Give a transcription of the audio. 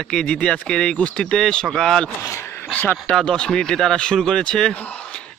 কে জিতে আজকের এই কুস্তিতে। সকাল 7টা 10 মিনিটে তারা শুরু করেছে।